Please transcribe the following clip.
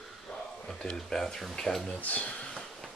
Updated bathroom cabinets.